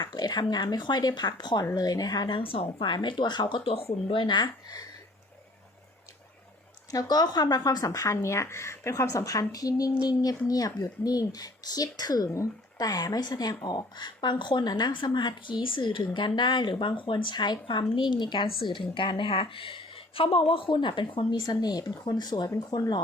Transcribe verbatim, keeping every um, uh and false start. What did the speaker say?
เลยทำงานไม่ค่อยได้พักผ่อนเลยนะคะ ทั้งสองฝ่ายไม่ตัวเขาก็ตัวคุณด้วยนะ แล้วก็ความรักความสัมพันธ์เนี้ยเป็นความสัมพันธ์ที่นิ่งๆเงียบๆหยุดนิ่ง คิดถึงแต่ไม่แสดงออก บางคนนะนั่งสมาธิสื่อถึงกันได้ หรือบางคนใช้ความนิ่งในการสื่อถึงกันนะคะ เขาบอกว่าคุณอ่ะเป็นคนมีเสน่ห์เป็นคนสวยเป็นคนหล่อ